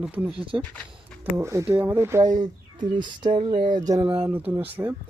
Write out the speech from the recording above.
নতুন এসেছে। তো এটি আমাদের প্রায় 30টার জানালা নতুন আসছে।